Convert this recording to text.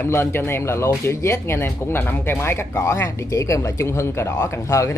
Em lên cho anh em là lô chữ Z nha anh em, cũng là 5 cây máy cắt cỏ ha. Địa chỉ của em là Trung Hưng, Cờ Đỏ, Cần Thơ.